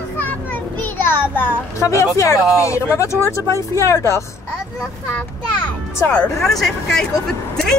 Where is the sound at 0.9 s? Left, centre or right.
Left.